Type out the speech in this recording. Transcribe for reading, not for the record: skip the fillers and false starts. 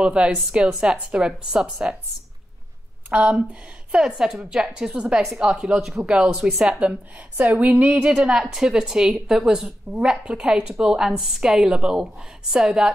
Of those skill sets, there are subsets. Third set of objectives was the basic archaeological goals we set them. So we needed an activity that was replicatable and scalable so that